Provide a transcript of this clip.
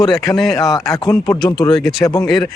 এখানে এখন পর্যন্ত রয়ে গেছে এবং এর